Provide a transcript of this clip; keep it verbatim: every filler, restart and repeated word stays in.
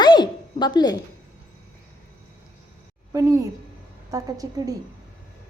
नाही बापले. पनीर, ताकाची कढी.